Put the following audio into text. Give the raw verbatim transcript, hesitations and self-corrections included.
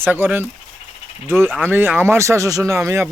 আশা করেন আমি আমার শাসনে আমি।